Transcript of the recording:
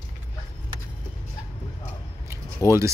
All the